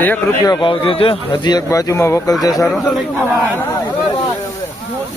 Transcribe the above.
1 રૂપિયો ભાવ થયો છે. હજી એક બાજુમાં વકલ છે સારો.